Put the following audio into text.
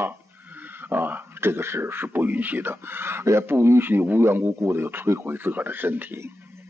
啊，这个是不允许的，也不允许无缘无故的又摧毁自个儿的身体。